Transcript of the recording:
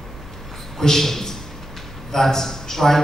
Questions that try.